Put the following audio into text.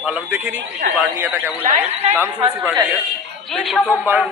ভাবলাম দেখে নিই একটু বার্নিয়াটা কেমন লাগে। নাম শুনেছি বার্নিয়ার, এই প্রথমবার।